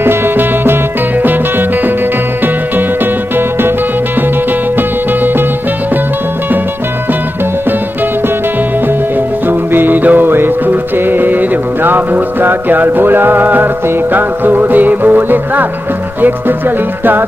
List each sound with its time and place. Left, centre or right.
0.0 s music: right
9.5 s music: right